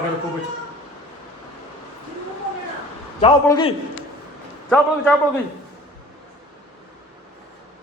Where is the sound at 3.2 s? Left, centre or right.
Centre.